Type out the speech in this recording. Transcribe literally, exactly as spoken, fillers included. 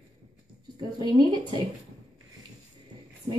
Just goes where you need it to. Smooth.